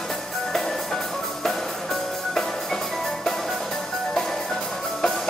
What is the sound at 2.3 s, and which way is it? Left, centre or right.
Music, centre.